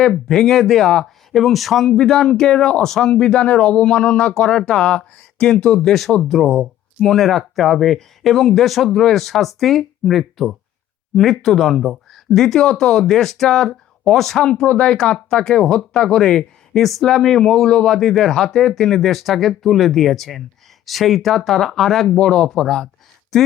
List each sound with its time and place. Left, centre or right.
0.0 s a man's voice: centre
5.9 s speech: centre
14.4 s a man's voice: left
14.9 s speech: centre